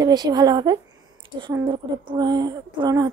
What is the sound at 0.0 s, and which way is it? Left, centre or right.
Speech, centre.